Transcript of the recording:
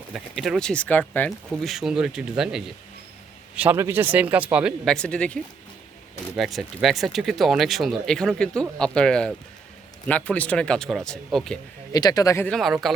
দেখেন, এটা রয়েছে স্কার্ট প্যান্ট, খুবই সুন্দর একটি ডিজাইন। এই যে সামনে পিছিয়ে সেম কাজ পাবেন। ব্যাক সাইডে দেখি, এই যে ব্যাক সাইডটিও কিন্তু অনেক সুন্দর। এখানেও কিন্তু আপনার নাকফুল স্টোনের কাজ করা আছে। ওকে, এটা একটা দেখা দিলাম। আরও কালার।